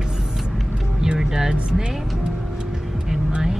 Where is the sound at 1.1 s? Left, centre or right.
Centre.